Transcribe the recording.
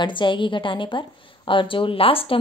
Cut जाएगी घटाने पर, और जो लास्ट टर्म।